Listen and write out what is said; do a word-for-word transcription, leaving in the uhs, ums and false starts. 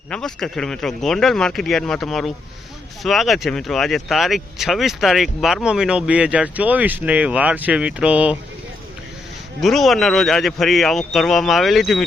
નમસ્કાર ખેડૂત મિત્રો, ગોંડલ માર્કેટ યાર્ડમાં તમારું સ્વાગત છે. મિત્રો, આજે તારીખ છવ્વીસ તારીખ બારમો મહિનો બે હજાર ચોવીસને વાર છે મિત્રો, ગુરુવારના રોજ આજે ફરી આવક કરવામાં આવેલી હતી.